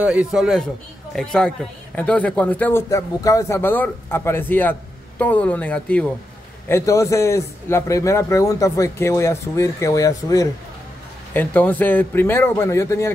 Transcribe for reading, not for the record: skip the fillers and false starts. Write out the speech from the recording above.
Y solo eso. Exacto. Entonces, cuando usted buscaba El Salvador, aparecía todo lo negativo. Entonces, la primera pregunta fue, ¿qué voy a subir? ¿Qué voy a subir? Entonces, primero, bueno, yo tenía el